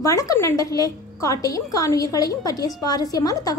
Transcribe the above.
வணக்கம் நண்பர்களே, காட்டையும் காணுயிர்களையும் பற்றிய சுவாரஸ்யமான